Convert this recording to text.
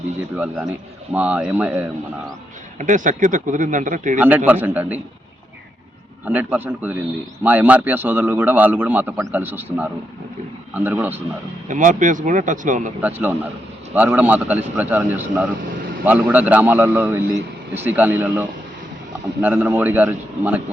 BJP వాళ్ళు కానీ మా మన అంటే సఖ్యత కుదిరిందంటారా టీడీపీ? 100% అండి, 100% కుదిరింది. మా ఎంఆర్పిఎస్ సోదరులు కూడా వాళ్ళు కూడా మాతో పాటు కలిసి వస్తున్నారు. అందరు కూడా వస్తున్నారు. ఎంఆర్పిఎస్ కూడా టచ్ లో ఉన్నారు. టచ్లో ఉన్నారు. వారు కూడా మాతో కలిసి ప్రచారం చేస్తున్నారు. వాళ్ళు కూడా గ్రామాలలో వెళ్ళి ఎస్సీ కాలనీలలో నరేంద్ర మోడీ గారు మనకు.